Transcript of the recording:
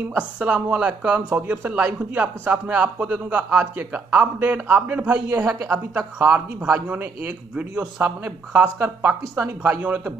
अस्सलाम वालेकुम, सऊदी अरब से लाइव हूँ जी आपके साथ। मैं आपको दे दूंगा आज के एक अपडेट। अपडेट भाई ये है कि अभी तक खारजी भाइयों ने एक वीडियो, सब ने, खासकर पाकिस्तानी भाइयों ने तो।